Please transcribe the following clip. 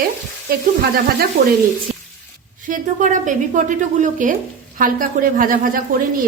একটু ভাজা ভাজা করে নিচ্ছি। সেদ্ধ করা বেবি পটেটোগুলোকে হালকা করে ভাজা ভাজা করে নিয়ে।